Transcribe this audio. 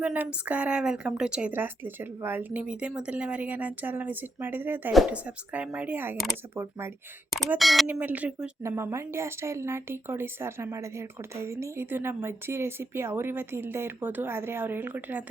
ನಮಸ್ಕಾರ, welcome to Chaitra's little world. ನೀವು ಇದೇ ಮೊದಲನೇ ಬಾರಿಗೆ ನನ್ನ ಚಾನಲ್ನ ವಿಸಿಟ್ ಮಾಡಿದರೆ ದಯವಿಟ್ಟು ಸಬ್ಸ್ಕ್ರೈಬ್ ಮಾಡಿ, ಹಾಗೆಯೇ ಸಪೋರ್ಟ್ ಮಾಡಿ. ಇವತ್ತು ನಾನು ನಿಮ್ಮೆಲ್ರಿಗೂ ನಮ್ಮ ಮಂಡ್ಯ ಸ್ಟೈಲ್ ನಾಟಿ ಕೋಳಿ ಸಾರನ್ನ ಮಾಡೋದು ಹೇಳ್ಕೊಡ್ತಾ ಇದ್ದೀನಿ. ಇದು ನಮ್ಮ ಅಜ್ಜಿ ರೆಸಿಪಿ. ಅವ್ರು ಇವತ್ತು ಇಲ್ಲದೆ ಇರ್ಬೋದು, ಆದರೆ ಅವ್ರು ಹೇಳ್ಕೊಟ್ಟಿರೋಂಥ.